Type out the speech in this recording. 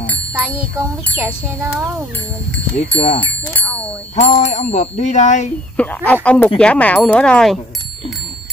Tại vì con biết chạy xe đó. Biết chưa? Biết rồi. Thôi ông Bụp đi đây. Ông Bụt giả mạo nữa rồi.